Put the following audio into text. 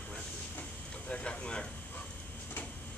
What the heck happened there?